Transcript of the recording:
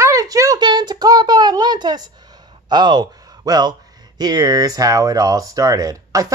How did you get into Carbo Atlantis? Oh, well, here's how it all started. I